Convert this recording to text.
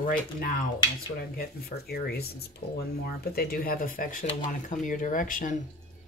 Right now, that's what I'm getting for Aries. Let's pull one more. But they do have affection and want to come your direction.